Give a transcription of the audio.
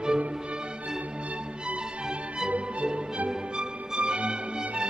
(no speech)